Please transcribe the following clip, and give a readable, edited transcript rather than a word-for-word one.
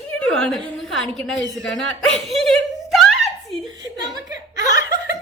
Video ആണ്. അതൊന്നും കാണിക്കണ്ട വെച്ചിട്ടാണ്. എന്താ നമുക്ക്.